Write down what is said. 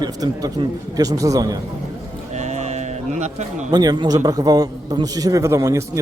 W tym takim pierwszym sezonie? No na pewno. Bo nie, może brakowało pewności siebie, wiadomo, nie.